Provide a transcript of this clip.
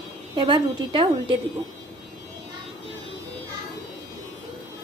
এবার রুটিটা উল্টে দিব।